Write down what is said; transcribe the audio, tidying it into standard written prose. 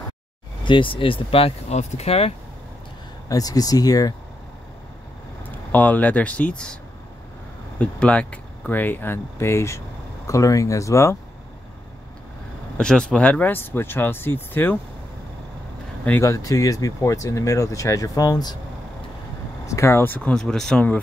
This is the back of the car. As you can see here, all leather seats with black, grey and beige coloring as well. Adjustable headrest with child seats too. And you got the two USB ports in the middle to charge your phones. The car also comes with a sunroof.